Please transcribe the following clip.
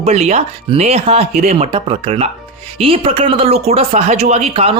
ಹುಬ್ಬಳ್ಳಿಯ ನೇಹಾ ಹಿರೇಮಠ ಪ್ರಕರಣ. ಈ ಪ್ರಕರಣದಲ್ಲೂ ಕೂಡ ಸಹಜವಾಗಿ ಕಾನೂನು.